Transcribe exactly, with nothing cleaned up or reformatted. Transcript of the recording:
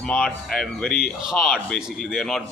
Smart and very hard. Basically, they are not.